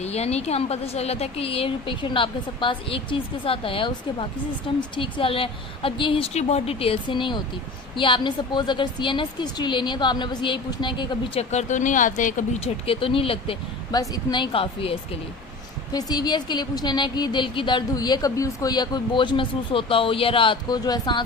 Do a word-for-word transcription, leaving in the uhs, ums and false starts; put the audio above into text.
यानी कि हम पता चल रहा था कि ये जो पेशेंट आपके पास एक चीज़ के साथ आया है, उसके बाकी सिस्टम्स ठीक चल रहे हैं। अब ये हिस्ट्री बहुत डिटेल से नहीं होती। ये आपने सपोज़ अगर C N S की हिस्ट्री लेनी है तो आपने बस यही पूछना है कि कभी चक्कर तो नहीं आते, कभी झटके तो नहीं लगते, बस इतना ही काफ़ी है इसके लिए। फिर सी वी एस के लिए पूछ लेना है कि दिल की दर्द हुई है कभी उसको, या कोई बोझ महसूस होता हो, या रात को जो है सांस।